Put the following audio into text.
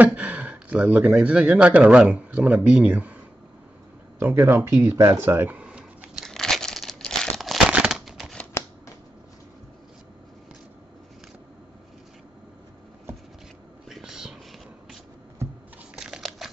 He's like looking at you, you're not going to run because I'm going to bean you. Don't get on Petey's bad side. Base.